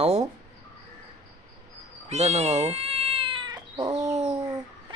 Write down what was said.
മാവു, എന്താണ് മാവു? ഓ.